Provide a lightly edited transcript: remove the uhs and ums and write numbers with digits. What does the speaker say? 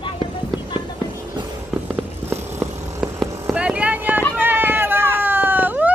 ¡Feliz Año Nuevo!